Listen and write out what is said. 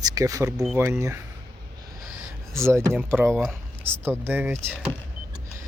Фарбування. Задня права 109.